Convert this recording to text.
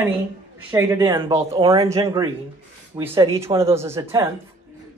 Shaded in both orange and green. We said each one of those is a tenth.